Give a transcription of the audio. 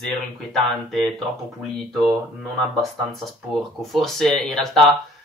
Zero inquietante, troppo pulito, non abbastanza sporco. Forse in realtà.